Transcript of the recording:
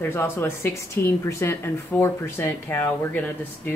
There's also a 16% and 4% cow. We're gonna just do